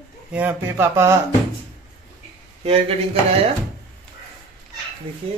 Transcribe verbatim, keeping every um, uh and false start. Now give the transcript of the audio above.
यहाँ पे पापा हेयर कटिंग कराया, देखिए।